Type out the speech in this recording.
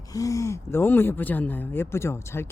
너무 예쁘지 않나요? 예쁘죠? 잘.